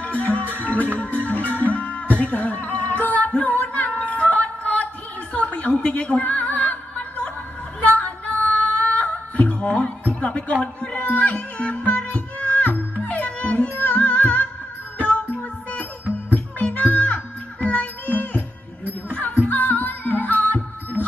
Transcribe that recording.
พี่วดี จันทิกา เกือบดูหนังสดก็ที่สุด ไม่เอาใจเย็นก่อน มนุษย์หน้าหนา พี่ขอกลับไปก่อน ไร มารยาทจังเลย ดูสิไม่น่าเลยนี่ เดี๋ยว ทำอ่อนอ่อน